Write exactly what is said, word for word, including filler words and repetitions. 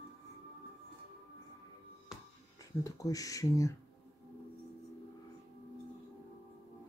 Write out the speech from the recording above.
У меня такое ощущение.